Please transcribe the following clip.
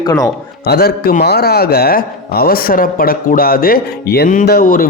இருக்கணும். அதற்கு மாறாக அவசரப்படக்கூடாது. எந்த ஒரு